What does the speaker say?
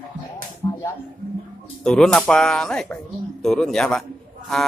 Turun apa naik, Pak? Turun ya, Pak.